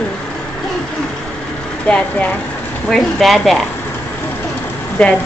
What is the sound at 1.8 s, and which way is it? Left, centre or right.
A woman's voice, centre.